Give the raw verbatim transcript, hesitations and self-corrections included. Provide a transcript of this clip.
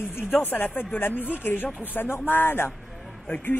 Ils dansent à la fête de la musique et les gens trouvent ça normal. Euh,